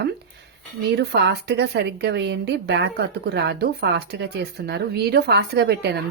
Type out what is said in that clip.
మీరు ఫాస్ట్గా సరిగ్గా వేయండి, బ్యాక్ అతుకు రాదు. ఫాస్ట్గా చేస్తున్నారు. వీడియో ఫాస్ట్గా పెట్టాను.